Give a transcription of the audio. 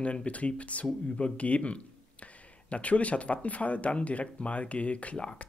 Betrieb zu übergeben. Natürlich hat Vattenfall dann direkt mal geklagt.